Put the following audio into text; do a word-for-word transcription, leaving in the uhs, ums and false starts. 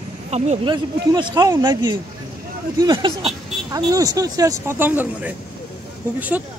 আমি ভাবিছোঁ পুঠি মাছ খাওঁ নাই কি, পুঠি মাছ আমিও চেচ খতম তাৰমানে ভৱিষ্যত।